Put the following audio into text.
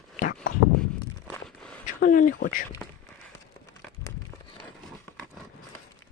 Так. Чого вона не хоче?